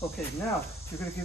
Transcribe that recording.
Okay, now you're going to give